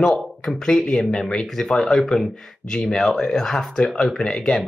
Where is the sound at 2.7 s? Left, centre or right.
Left.